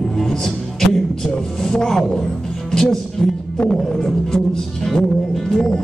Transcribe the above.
Came to flower just before the First World War.